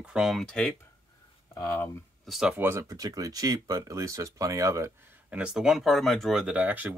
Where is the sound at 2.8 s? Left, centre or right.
Right.